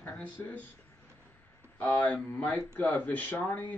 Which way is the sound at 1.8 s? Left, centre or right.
Left.